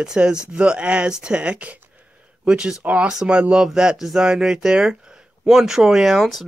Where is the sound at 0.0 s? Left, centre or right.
Centre.